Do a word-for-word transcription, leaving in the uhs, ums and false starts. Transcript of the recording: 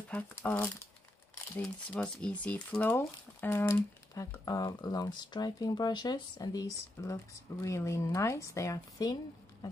Pack of this was Easy Flow, um, pack of long striping brushes, and these looks really nice. They are thin, as